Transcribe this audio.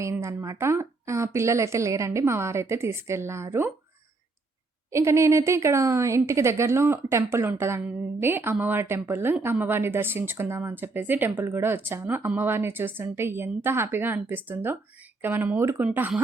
అయిందనమాట. పిల్లలైతే లేరండి, మా వారైతే తీసుకెళ్లారు. ఇంకా నేనైతే ఇక్కడ ఇంటికి దగ్గరలో టెంపుల్ ఉంటుందండి, అమ్మవారి టెంపుల్. అమ్మవారిని దర్శించుకుందాం అని చెప్పేసి టెంపుల్ కూడా వచ్చాను. అమ్మవారిని చూస్తుంటే ఎంత హ్యాపీగా అనిపిస్తుందో, ఇక మనం ఊరుకుంటామా?